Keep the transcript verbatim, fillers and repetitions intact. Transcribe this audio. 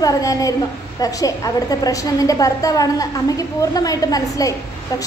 പറഞ്ഞായിരുന്നു. പക്ഷേ അവിടുത്തെ പ്രശ്നം നിന്റെ ഭർത്താവാണെന്ന് അമ്മയ്ക്ക് പൂർണ്ണമായിട്ട് മനസ്സിലായി. പക്ഷേ.